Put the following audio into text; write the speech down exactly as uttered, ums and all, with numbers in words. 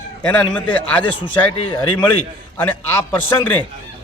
એના નિમિત્તે આજે સોસાયટી હરીમળી અને આ પ્રસંગને.